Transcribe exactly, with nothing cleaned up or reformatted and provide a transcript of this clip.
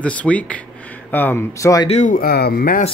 This week. Um, so I do uh, mass.